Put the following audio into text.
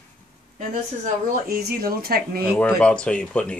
And this is a real easy little technique. And whereabouts are you putting